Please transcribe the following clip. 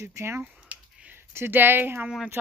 YouTube channel. Today I want to